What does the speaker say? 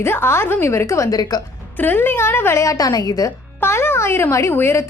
ஆர்வம் இவருக்கு வந்திருக்கு. த்ரில்லிங்கான விளையாட்டான இது பல ஆயிரம் அடி உயரத்தில்.